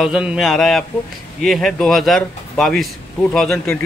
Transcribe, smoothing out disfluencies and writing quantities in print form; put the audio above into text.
में आ रहा है आपको। ये है 2022, 2022।